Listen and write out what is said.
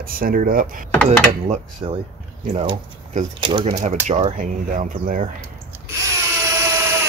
Centered up so that it doesn't look silly, you know, because you're going to have a jar hanging down from there.